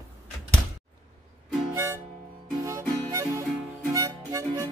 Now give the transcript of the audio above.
(no speech)